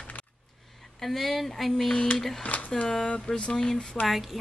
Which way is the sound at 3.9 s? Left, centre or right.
Centre.